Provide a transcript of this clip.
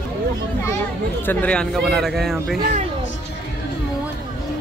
चंद्रयान का बना रखा है यहाँ पे।